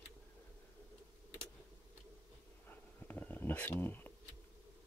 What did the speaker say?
Nothing.